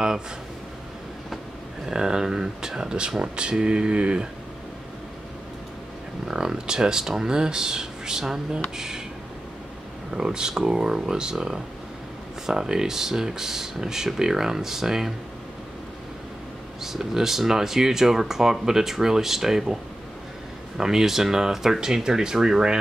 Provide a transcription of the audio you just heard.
And I just want to run the test on this for Cinebench. Our old score was 586, and it should be around the same. So this is not a huge overclock, but it's really stable. I'm using 1333 RAM.